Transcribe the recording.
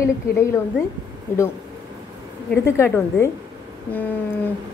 இடையில் வந்து இடும். எடுத்துக்காட்டு வந்து.